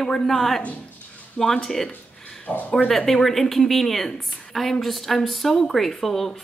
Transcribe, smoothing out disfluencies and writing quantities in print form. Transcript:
Were not wanted or that they were an inconvenience. I'm so grateful.